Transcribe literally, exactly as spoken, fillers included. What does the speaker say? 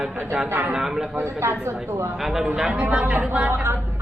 อาจารย์อาบน้ำแล้วเขาก็ การส่วนตัว อ่าแล้วดูนะ ไม่มากันหรือว่า